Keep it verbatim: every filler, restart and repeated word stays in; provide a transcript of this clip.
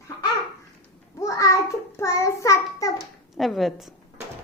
Ha, bu artık para sattım. Evet.